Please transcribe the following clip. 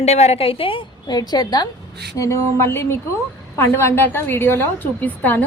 వండే వరకు అయితే వెయిట్ చేద్దాం. నేను మళ్ళీ మీకు పండు వండాక వీడియోలో చూపిస్తాను.